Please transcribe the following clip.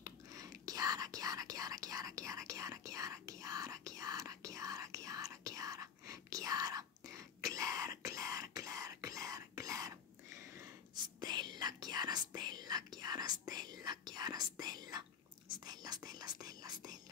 Chiara, Chiara, Chiara, Chiara, Chiara, Chiara, Chiara, Chiara, Chiara, Chiara, Chiara, Chiara, Chiara, Claire, Claire, Claire, Claire, Claire, Stella, Chiara, Stella, Chiara, Stella, Chiara, Stella, Stella, Stella, Stella, Stella.